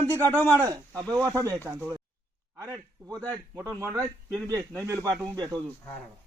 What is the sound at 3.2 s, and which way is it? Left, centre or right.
A man's voice, right.